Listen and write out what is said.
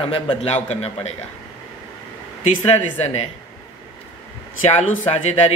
हमें बदलाव करना पड़ेगा। तीसरा रीज़न है चालू साझेदारी।